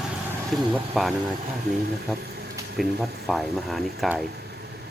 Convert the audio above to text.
ซึ่งวัดป่านานาชาตินี้นะครับ เป็นวัดฝ่ายมหานิกาย